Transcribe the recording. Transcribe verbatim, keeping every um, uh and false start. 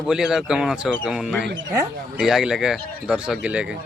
বলিয়ে দাও কেমন আছো কেমন নাই। হ্যাঁ। ইয়া গিলাকে দর্শক গিলাকে।